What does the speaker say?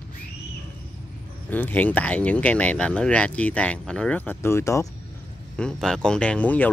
Hiện tại những cây này là nó ra chi tàn và nó rất là tươi tốt. Và con đang muốn giao.